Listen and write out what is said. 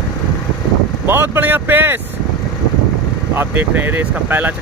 बहुत बढ़िया पेस। आप देख रहे हैं रेस का पहला।